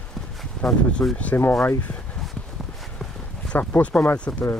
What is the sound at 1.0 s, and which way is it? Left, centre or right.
Speech, left.